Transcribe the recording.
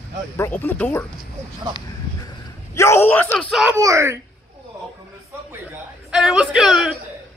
Bro, open the door. Oh, shut up. Yo, who wants some Subway? Welcome to Subway, guys. Hey, what's good?